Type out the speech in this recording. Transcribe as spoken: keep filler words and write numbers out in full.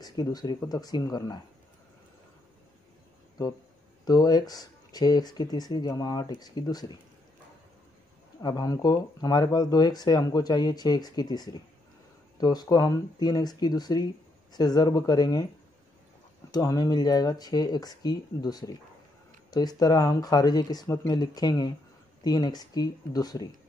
की दूसरी को तकसीम करना है। तो दो एक्स छः एक्स की तीसरी जमा आठ एक्स की दूसरी। अब हमको हमारे पास दो एक्स है, हमको चाहिए छः एक्स की तीसरी, तो उसको हम तीन एक्स की दूसरी से ज़रब करेंगे तो हमें मिल जाएगा छः एक्स की दूसरी। तो इस तरह हम खारिज किस्मत में लिखेंगे तीन एक्स की दूसरी।